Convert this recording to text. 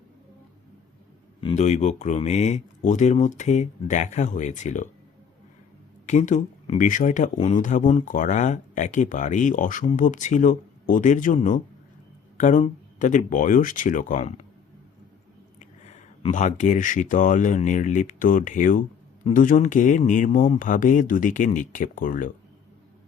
দৈবক্রমে ওদের মধ্যে দেখা হয়েছিল, কিন্তু বিষয়টা অনুধাবন করা একেবারেই অসম্ভব ছিল ওদের জন্য, কারণ তাদের বয়স ছিল কম। ভাগ্যের শীতল নির্লিপ্ত ঢেউ দুজনকে নির্মমভাবে দুদিকে নিক্ষেপ করল।